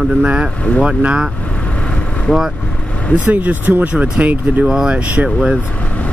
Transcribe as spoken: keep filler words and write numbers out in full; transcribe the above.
And that, whatnot. But this thing's just too much of a tank to do all that shit with.